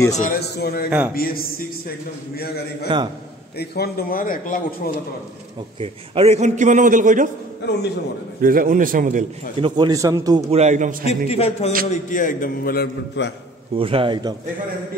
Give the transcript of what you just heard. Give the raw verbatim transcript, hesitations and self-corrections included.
আছে। R S two hundred B S six, একদম ধুনীয়া গাড়ী হয়। হা। এইখন তোমাৰ এক লাখ ওঠৰ হাজাৰ টকা। অ'কে, আৰু এইখন কিমানৰ মডেল কৈ দিয়ক? ঊনৈছৰ মডেল। দুহেজাৰ ঊনৈছৰ মডেল, কিন্তু কণ্ডিশ্যনটো পূৰা একদম ফিফটি ফাইভ থাউজেণ্ডৰ এতিয়া একদম মোবাইলৰ পৰা। পূৰা একদম। এইখন এম টি।